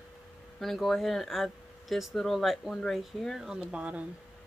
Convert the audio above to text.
I'm going to go ahead and add this little light one right here on the bottom.